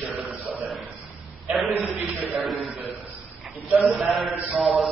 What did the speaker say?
Business, what that means. Everything's a feature, everything's a business. It doesn't matter if it's small, it doesn't